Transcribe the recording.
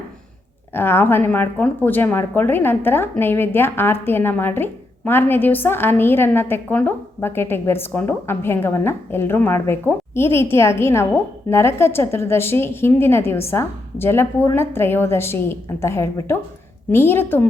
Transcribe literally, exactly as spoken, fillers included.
ಆಹ್ವಾನ ಮಾಡ್ಕೊಂಡು ಪೂಜೆ ಮಾಡ್ಕೊಳ್ರಿ. ನಂತರ ನೈವೇದ್ಯ ಆರತಿಯನ್ನು ಮಾಡಿರಿ. ಮಾರನೇ ದಿವಸ ಆ ನೀರನ್ನು ತೆಕ್ಕೊಂಡು ಬಕೆಟಿಗೆ ಬೆರೆಸ್ಕೊಂಡು ಅಭ್ಯಂಗವನ್ನು ಎಲ್ಲರೂ ಮಾಡಬೇಕು. ಈ ರೀತಿಯಾಗಿ ನಾವು ನರಕ ಚತುರ್ದಶಿ ಹಿಂದಿನ ದಿವಸ ಜಲಪೂರ್ಣ ತ್ರಯೋದಶಿ ಅಂತ ಹೇಳಿಬಿಟ್ಟು ನೀರು ತುಂಬ.